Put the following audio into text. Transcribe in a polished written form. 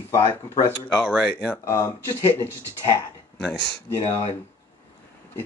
5 compressor. Oh, right, yeah. Just hitting it just a tad. Nice. You know, and